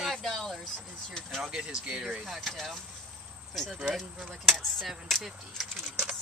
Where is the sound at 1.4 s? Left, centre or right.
Centre.